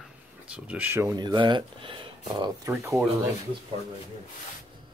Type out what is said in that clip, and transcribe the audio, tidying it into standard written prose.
So just showing you that. 3/4 inch. This part right here.